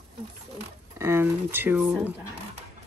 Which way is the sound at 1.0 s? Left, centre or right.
Centre.